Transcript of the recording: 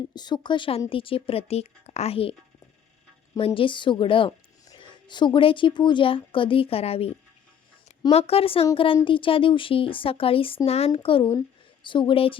सुख शांतीचे प्रतीक आहे, म्हणजे सुगडं. सुगड्याची पूजा कधी करावी? मकर संक्रांतीच्या दिवशी सकाळी स्नान करून सुगड्याची.